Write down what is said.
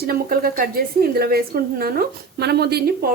చిన్న ముక్కలుగా కట్ చేసి ఇందులో వేసుకుంటున్నాను. మనము దీన్ని